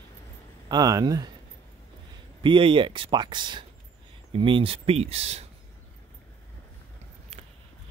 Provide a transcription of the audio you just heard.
And PAX, Pax, it means peace.